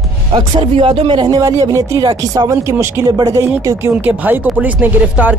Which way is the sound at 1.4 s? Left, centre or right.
Right.